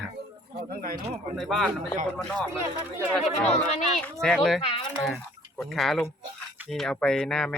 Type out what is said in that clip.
คนในบ้านนะไม่ใช่คนบ้านนอกเลยไม่ใช่คนนอก มานี่ แทรกเลย ขามันลง กดขาลง นี่เอาไปหน้าแม่